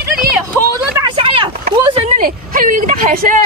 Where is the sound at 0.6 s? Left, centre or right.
Centre.